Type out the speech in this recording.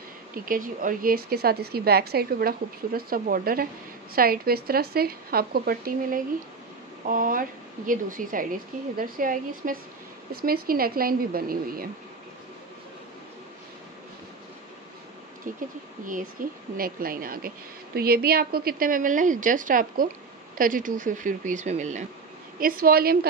ठीक है जी। और ये इसके साथ इसकी बैक साइड पे बड़ा खूबसूरत सा बॉर्डर है, साइड पे इस तरह से आपको पट्टी मिलेगी। और ये दूसरी साइड इसकी इधर से आएगी, इसमें इसकी नेकलाइन भी बनी हुई है, ठीक है जी। ये इसकी नेक लाइन आ गई। तो ये भी आपको कितने में मिलना है, जस्ट आपको 3250 रुपीज़ में मिलना है। इस वॉल्यूम का।